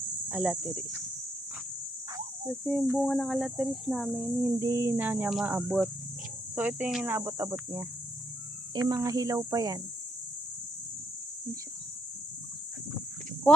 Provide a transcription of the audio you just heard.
Alatiris. Kasi yung bunga ng alatiris namin, hindi na niya maabot. So, ito yung inaabot-abot niya. Eh, mga hilaw pa yan. Yun siya.